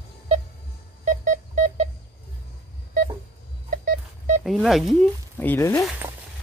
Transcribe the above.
Ai lagi, ai lele.